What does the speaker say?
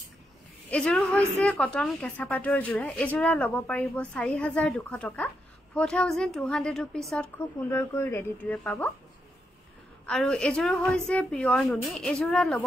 এইযোৰ হৈছে কটন কেঁচা পাটৰ যোৰা। এইযোৰা ল'ব পাৰিব 4200 টকা, 4200 ৰুপিছত খুব সুন্দৰকৈ ৰেডি টু ৱেৰ পাব। আৰু এইযোৰ হৈছে পিয়ৰ নুনি। এইযোৰা ল'ব।